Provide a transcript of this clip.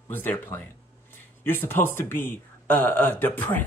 Was their plan. You're supposed to be depressed.